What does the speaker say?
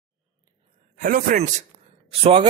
Hello friends, स्वागत।